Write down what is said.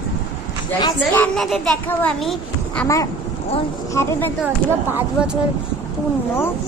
আজকে আপনাদের দেখাবো আমি আমার হ্যাপি বার্থডে হচ্ছিল 5 বছর পূর্ণ।